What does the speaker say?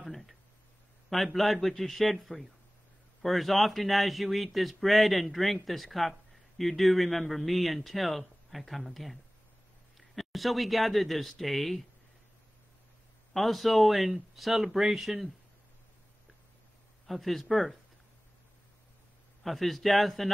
My blood which is shed for you. For as often as you eat this bread and drink this cup, you do remember me until I come again. And so we gather this day also in celebration of his birth, of his death, and